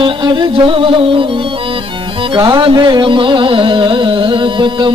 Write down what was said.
ارجان، کانے محبت.